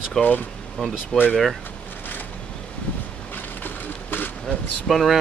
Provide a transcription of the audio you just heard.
It's called on display there. That spun around.